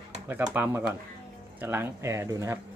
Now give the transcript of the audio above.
แล้วก็ปั๊มมาก่อน จะล้างแอร์ดูนะครับ